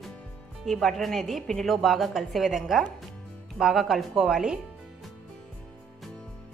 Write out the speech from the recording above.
ఈ బటర్ అనేది పిండిలో బాగా కలిసే విధంగా బాగా కలుపుకోవాలి.